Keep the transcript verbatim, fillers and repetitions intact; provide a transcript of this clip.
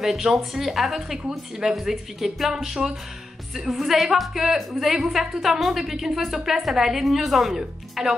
Il va être gentil, à votre écoute, il va vous expliquer plein de choses. Vous allez voir que vous allez vous faire tout un monde et puis qu'une fois sur place, ça va aller de mieux en mieux. Alors